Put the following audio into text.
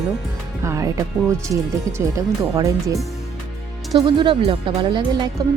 আর এটা পুরো জেল দেখেছো, এটা কিন্তু অরেঞ্জ জেল। তো বন্ধুরা, ব্লগটা ভালো লাগে লাইক কমেন্ট।